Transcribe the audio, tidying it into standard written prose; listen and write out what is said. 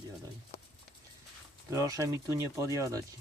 Podjadaj. Proszę mi tu nie podjadać.